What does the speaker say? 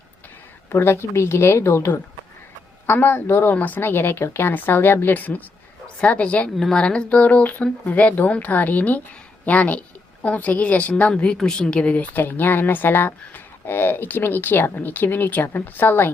Buradaki bilgileri doldurun. Ama doğru olmasına gerek yok. Yani sallayabilirsiniz. Sadece numaranız doğru olsun ve doğum tarihini yani 18 yaşından büyükmüşün gibi gösterin. Yani mesela 2002 yapın, 2003 yapın, sallayın.